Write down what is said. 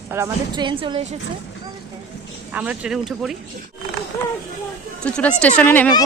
আর আমাদের ট্রেন চলে এসেছে, আমরা ট্রেনে উঠে পড়ি। চুঁচুড়া স্টেশনে নেমে।